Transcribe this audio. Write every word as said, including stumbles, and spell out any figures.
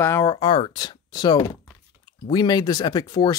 Our art. So we made this epic force.